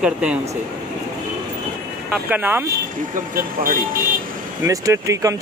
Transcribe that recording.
करते हैं उनसे। आपका नाम? टीकम चंद पहाड़ी। मिस्टर टीकम।